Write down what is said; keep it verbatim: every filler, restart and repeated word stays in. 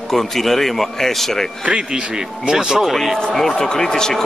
Continueremo a essere critici, molto, cri- molto critici.